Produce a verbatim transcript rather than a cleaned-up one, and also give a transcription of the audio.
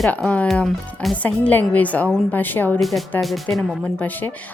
Sign language, ಅವನ ಭಾಷೆ ಅವ್ರಿಗೆ ಅರ್ಥ ಆಗುತ್ತೆ, ನಮ್ಮಮ್ಮನ ಭಾಷೆ.